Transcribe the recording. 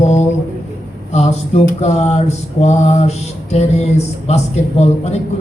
Snooker, squash, tennis, basketball অনেকগুলো।